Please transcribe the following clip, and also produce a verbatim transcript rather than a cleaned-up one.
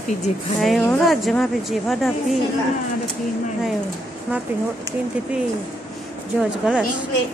Ayo la jama pi ji phada pi. Ayo ma pi ho tin ti pi George Galas.